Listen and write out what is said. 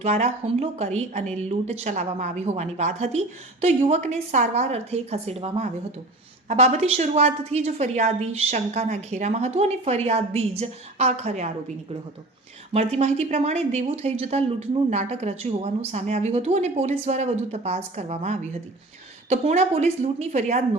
દ્વારા હુમલો કરી અને લૂંટ ચલાવવામાં આવી હોવાની વાત હતી, તો યુવકને સારવાર અર્થે ખસેડવામાં આવ્યો હતો. આ બાબતે શરૂઆતથી જ ફરિયાદી શંકાના ઘેરામાં હતો અને ફરિયાદી જ આખરે આરોપી નીકળ્યો હતો. મળતી માહિતી પ્રમાણે દેવું થઈ જતા લૂંટનું નાટક રચ્યું હોવાનું સામે આવ્યું હતું અને પોલીસ દ્વારા વધુ તપાસ કરવામાં આવી હતી. તો પૂર્ણા પોલીસ લૂંટની ફરિયાદ.